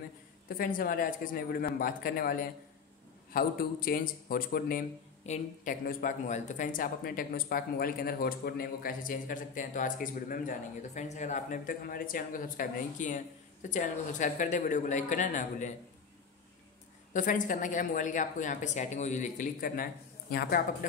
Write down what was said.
तो फ्रेंड्स, हमारे आज के इस नए वीडियो में हम बात करने वाले हैं how to change hotspot name in Tecno Spark mobile. तो फ्रेंड्स, आप अपने Tecno Spark mobile के अंदर हॉटस्पॉट नेम को कैसे चेंज कर सकते हैं, तो आज के इस वीडियो में हम जानेंगे। तो फ्रेंड्स, अगर आपने अभी तक हमारे चैनल को सब्सक्राइब नहीं किए हैं तो चैनल को सब्सक्राइब कर दे, वीडियो को लाइक करना ना भूलें। तो फ्रेंड्स, करना क्या है, मोबाइल के आपको यहाँ पे सेटिंग को क्लिक करना है। यहाँ पे आप अपने